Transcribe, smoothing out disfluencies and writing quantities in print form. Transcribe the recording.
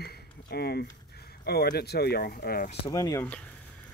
Oh, I didn't tell y'all, selenium.